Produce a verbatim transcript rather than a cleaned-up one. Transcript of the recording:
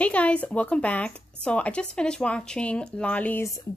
Hey guys, welcome back. So I just finished watching Lolly's.